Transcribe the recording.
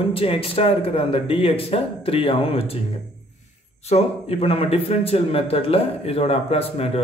கொஞ்சம் எக்ஸ்ட்ரா இருக்கிற அந்த டிஎக்ஸை 3ஆகவும் வச்சுங்க. ஸோ இப்போ நம்ம டிஃப்ரென்ஷியல் மெத்தடில் இதோட அப்ராக்சிமேட்.